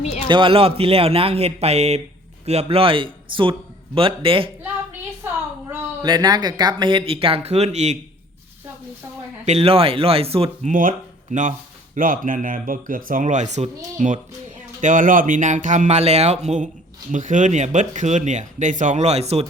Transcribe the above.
แต่ว่ารอบที่แล้วนางเฮ็ดไปเกือบ 100 ชุดเบิดเด้ รอบนี้ 200 และนางก็กลับมาเฮ็ดอีกกลางคืนอีก รอบนี้ 200 ค่ะ เป็น 100 ชุดหมดเนาะ รอบนั้นนะบ่เกือบ 200 ชุดหมด แต่ว่ารอบนี้นางทำมาแล้ว มื้อคืนเนี่ย เบิดคืนเนี่ยได้ 200 ชุด